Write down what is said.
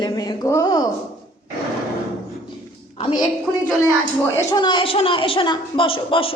মেয়ে গো, আমি এক্ষুনি চলে আসবো। এসো না, এসো না, এসো না, বসো বসো।